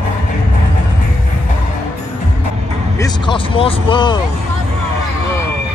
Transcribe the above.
Miss Cosmos World.